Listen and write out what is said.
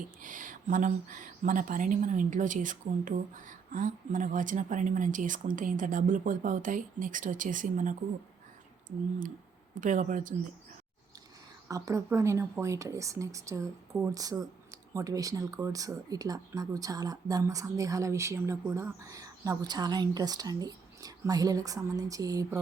మనం మన పనిని మనం ఇంట్లో చేసుకుంటూ, మనకు వచ్చిన పనిని మనం చేసుకుంటే ఇంత డబ్బులు పొదుపు అవుతాయి. నెక్స్ట్ వచ్చేసి మనకు ఉపయోగపడుతుంది. అప్పుడప్పుడు నేను poetries, next quotes, motivational quotes ఇట్లా నాకు చాలా ధర్మ సందేహాల విషయంలో కూడా నాకు చాలా ఇంట్రెస్ట్ అండి. మహిళలకు సంబంధించి ఏ.